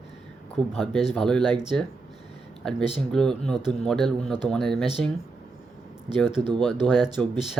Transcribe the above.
খুব বেশ ভালোই লাগছে। আর মেশিনগুলো নতুন মডেল, উন্নত মানের মেশিন, যেহেতু 2024।